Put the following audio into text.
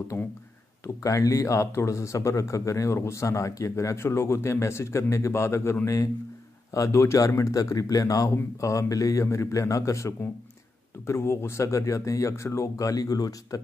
होता हूँ। तो काइंडली आप थोड़ा सा सब्र रखा करें और गुस्सा ना किया करें। अक्सर लोग होते हैं मैसेज करने के बाद अगर उन्हें 2-4 मिनट तक रिप्लाई ना हो मिले या मैं रिप्लाई ना कर सकूँ तो फिर वो गुस्सा कर जाते हैं, या अक्सर लोग गाली गलोच तक।